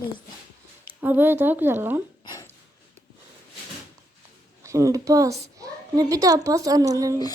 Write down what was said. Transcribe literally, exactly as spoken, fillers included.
Ha, böyle daha güzel lan. Şimdi pas. Şimdi bir daha pas ananın.